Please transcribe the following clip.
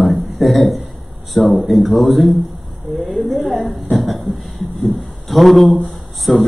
Right. So, in closing, Amen. Total